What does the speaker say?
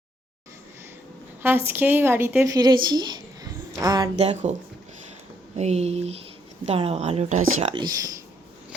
আজকেই বাড়িতে ফিরেছি। আর দেখো, ওই দাঁড়াও আলোটা জ্বালি।